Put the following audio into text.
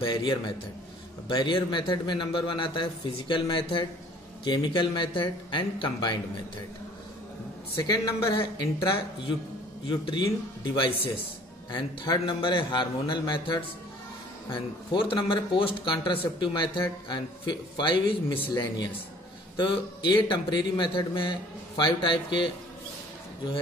Barrier method. Barrier method में number 1 आता है physical method, chemical method and combined method. Second number है intra uterine devices and third number है hormonal methods and fourth number है post contraceptive method and 5 is miscellaneous. तो ये temporary method में 5 type के जो है।